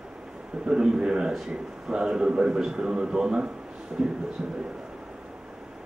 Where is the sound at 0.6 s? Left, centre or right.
Centre.